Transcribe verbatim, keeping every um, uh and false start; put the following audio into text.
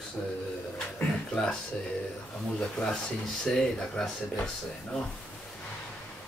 La classe, la famosa classe in sé e la classe per sé, no?